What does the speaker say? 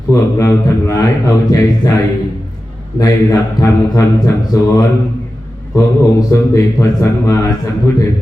พวกเราทั้งหลายเอาใจใส่ ในหลักธรรมคำสั่งสอน ขององค์สมเด็จพระสัมมาสัมพุทธ